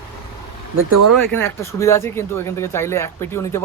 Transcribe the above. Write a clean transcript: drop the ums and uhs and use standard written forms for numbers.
দেখতে পারো এখানে একটা সুবিধা আছে, কিন্তু এখান থেকে চাইলে এক পেটিও নিতে।